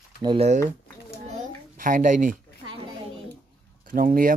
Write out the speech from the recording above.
នៅលើផែនដីនេះ ក្នុងនាម។